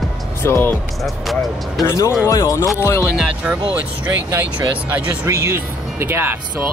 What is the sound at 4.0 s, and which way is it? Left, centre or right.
Speech, right.